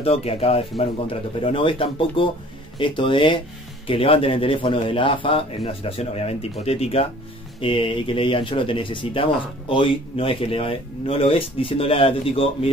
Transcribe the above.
Que acaba de firmar un contrato, pero no ves tampoco esto de que levanten el teléfono de la AFA, en una situación obviamente hipotética, y que le digan: "Yo lo te necesitamos". Hoy no es que no lo ves diciéndole al Atlético: